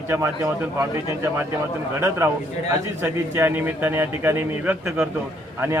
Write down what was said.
माध्यमातून, फाउंडेशनच्या माध्यमातून घडत राहू, अशी सदिच्छा या निमित्ताने या ठिकाणी मी व्यक्त करतो आणि.